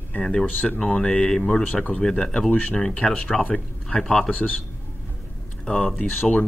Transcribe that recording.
And they were sitting on a motorcycle. We had the evolutionary and catastrophic hypothesis of the solar.